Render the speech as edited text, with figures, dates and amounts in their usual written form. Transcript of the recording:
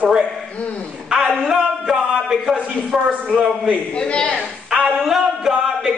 Threat. I love God because he first loved me. Amen. I love God.